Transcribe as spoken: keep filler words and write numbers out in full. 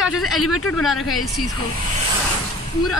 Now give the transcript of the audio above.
अच्छे से एलिवेटेड बना रखा है इस चीज़ को पूरा।